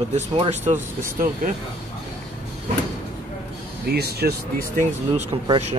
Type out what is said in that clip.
But this motor is still good. These things lose compression.